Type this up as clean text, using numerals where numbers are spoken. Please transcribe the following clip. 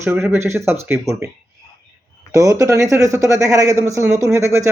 অবশ্যই বেশি বেশি সাবস্ক্রাইব করবে। তো উত্তরটা নিচে রয়েছে, উত্তরটা দেখার আগে তোমরা চ্যানেল নতুন হয়ে থাকলে।